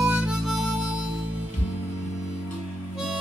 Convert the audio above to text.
(no speech)